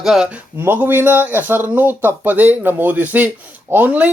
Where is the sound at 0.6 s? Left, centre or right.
Right.